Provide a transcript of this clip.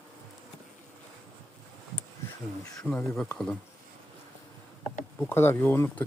Şuna bir bakalım. Bu kadar yoğunlukta.